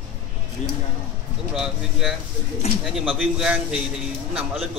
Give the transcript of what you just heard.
Viêm gan. Đúng rồi, viêm gan. Nhưng mà viêm gan thì cũng nằm ở lĩnh vực.